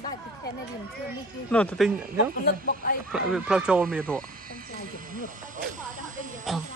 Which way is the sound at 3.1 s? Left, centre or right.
Centre.